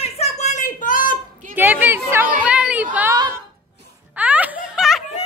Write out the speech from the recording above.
Some welly, Bob! Give it some welly, Bob!